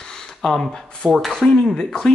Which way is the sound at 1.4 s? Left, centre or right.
Centre.